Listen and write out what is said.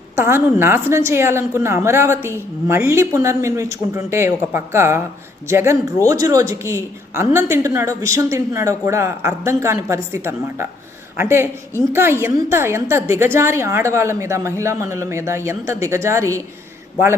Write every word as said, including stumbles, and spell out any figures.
తాను నాశనం చేయాలనుకున్న అమరావతి మళ్ళీ పునర్నిర్మించుకుంటుంటే ఒక పక్క జగన్ రోజు రోజుకి అన్నం తింటున్నాడో విషం తింటున్నాడో కూడా అర్థం కాని పరిస్థితి అన్నమాట. అంటే ఇంకా ఎంత ఎంత దిగజారి ఆడవాళ్ళ మీద, మహిళా మనుల మీద ఎంత దిగజారి వాళ్ళ.